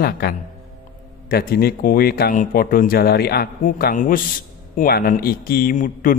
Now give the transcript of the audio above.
Dadine kowe kang padha njalari aku kang wis uwanen iki mudhun.